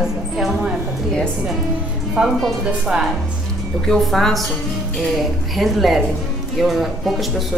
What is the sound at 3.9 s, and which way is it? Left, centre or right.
Speech, centre.